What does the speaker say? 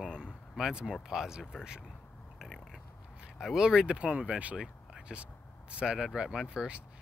Poem. Mine's a more positive version. Anyway, I will read the poem eventually. I just decided I'd write mine first.